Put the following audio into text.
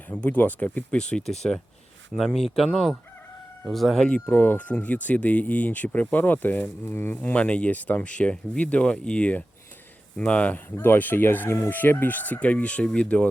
Будь ласка, підписуйтеся на мій канал. Взагалі про фунгіциди і інші препарати у мене є там ще відео, і на дальше я зніму ще більш цікавіше відео.